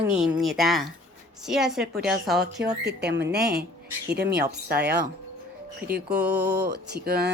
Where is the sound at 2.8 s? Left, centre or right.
Right.